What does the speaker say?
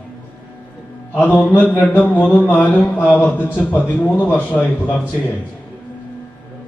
അതൊന്നും രണ്ടും മൂന്നും നാലും ആവർത്തിച്ച് 13 വർഷമായി തുടർച്ചയായി.